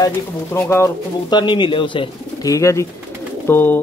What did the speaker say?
जी कबूतरों का और कबूतर नहीं मिले उसे, ठीक है जी। तो।